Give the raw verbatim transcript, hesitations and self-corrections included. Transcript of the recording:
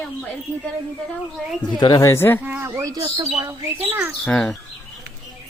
এর ভিতরে ভিতরেও হয়েছে। ভিতরে হয়েছে? হ্যাঁ, ওই যে একটা বড় হয়েছে না। হ্যাঁ।